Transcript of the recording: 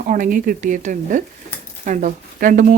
ഉണങ്ങി കിട്ടിയിട്ടുണ്ട്. കണ്ടോ, 2-3.